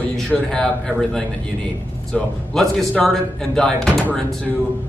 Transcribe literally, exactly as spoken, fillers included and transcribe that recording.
You should have everything that you need. So let's get started and dive deeper into